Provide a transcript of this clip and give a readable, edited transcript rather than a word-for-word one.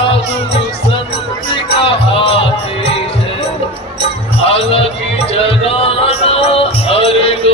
साधु संत कहाते हैं, अलग जगाना हर।